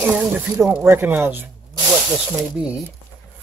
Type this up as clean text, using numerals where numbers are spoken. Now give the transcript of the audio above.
And if you don't recognize what this may be,